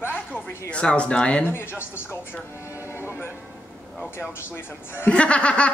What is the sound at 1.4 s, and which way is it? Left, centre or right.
Speech, left.